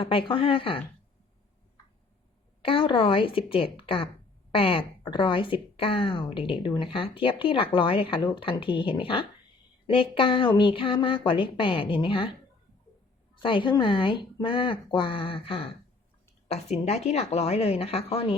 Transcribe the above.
ต่อไปข้อ 5 ค่ะ 917 กับ 819 เด็กๆดูนะคะ เทียบที่หลักร้อยเลยค่ะลูกทันทีเห็นไหมคะ เลข 9 มีค่ามากกว่าเลข 8 เห็นไหมคะ ใส่เครื่องหมายมากกว่าค่ะ ตัดสินได้ที่หลักร้อยเลยนะคะ ข้อนี้